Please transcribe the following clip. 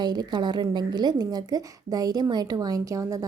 കയ്യിൽ കളറുണ്ടെങ്കിൽ നിങ്ങൾക്ക് ധൈര്യമായിട്ട് വാങ്ങിക്കാവുന്നതാണ്.